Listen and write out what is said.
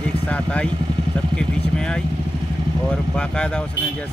एक साथ आई, सबके बीच में आई और बाकायदा उसने जैसे।